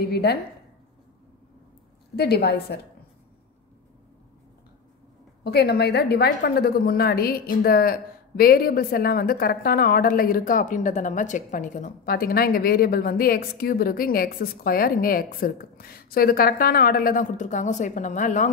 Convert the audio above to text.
Dividend, இது divisor. Okay, நம்ம இதை டிவைட் பண்ணுறதுக்கு முன்னாடி இந்த வேரியபிள்ஸ் எல்லாம் வந்து கரெக்டான ஆர்டரில் இருக்கா அப்படின்றத நம்ம செக் பண்ணிக்கணும். பார்த்தீங்கன்னா இங்கே வேரியபிள் வந்து எக்ஸ் கியூப் இருக்குது, இங்கே எக்ஸ் ஸ்கொயர், இங்கே எக்ஸ் இருக்குது. ஸோ இது கரெக்டான ஆர்டரில் தான் கொடுத்துருக்காங்க. ஸோ இப்போ நம்ம லாங்